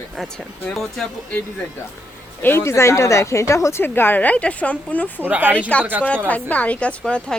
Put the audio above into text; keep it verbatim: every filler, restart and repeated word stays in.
আচ্ছা, তো হচ্ছে আপু এই ডিজাইনটা। এই ডিজাইনটা দেখেন, এটা হচ্ছে গারারা, এটা সম্পূর্ণ ফুলকারি কাজ করা থাকবে, আরি কাজ করা থাকবে।